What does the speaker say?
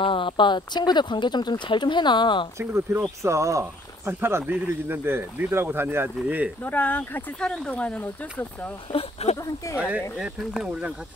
아빠 친구들 관계 좀 잘 좀 해놔. 친구도 필요 없어. 팔팔한 너희들 있는데 너희들하고 다녀야지. 너랑 같이 사는 동안은 어쩔 수 없어. 너도 함께 해야 돼. 애 평생 우리랑 같이.